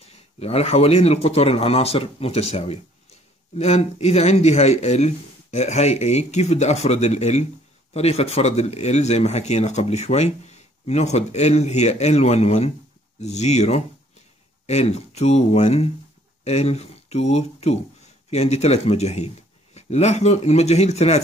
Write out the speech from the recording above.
على حوالين القطر العناصر متساوية. الآن إذا عندي هاي L هاي A، كيف بدي أفرض ال L؟ طريقة فرض ال L زي ما حكينا قبل شوي، بناخذ L هي L11 0 L21 L22. في عندي ثلاث مجاهيل. لاحظوا المجاهيل ثلاث.